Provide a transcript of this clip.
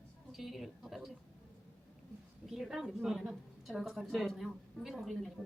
길이를 더 빼보세요. 길이를 빼라는 게 무슨 말이냐면 제가 여기까지 가잖아요. 여기서만 그리는 게 아니고.